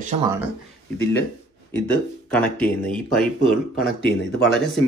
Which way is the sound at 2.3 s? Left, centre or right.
Centre.